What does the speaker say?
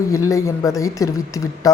இல்லை என்பதை தெரிவித்துவிட்டார்.